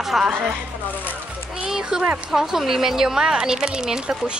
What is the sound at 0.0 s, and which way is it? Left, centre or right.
Music, centre.